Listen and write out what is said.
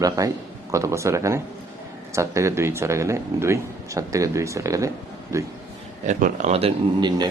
পাই কত বছর? এখানে 4 থেকে 2 চলে গেলে 2, 7 থেকে 2 চলে গেলে 2। এরপর আমাদের নির্ণয়।